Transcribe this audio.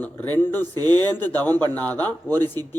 ரெண்டும் சேர்ந்து தவம் பண்ணாதான் ஒரு சித்தி.